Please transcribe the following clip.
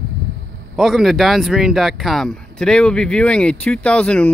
Welcome to donsmarine.com. Today we'll be viewing a 2001